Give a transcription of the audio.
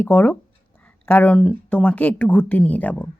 করো, কারণ তোমাকে একটু ঘুরতে নিয়ে যাব।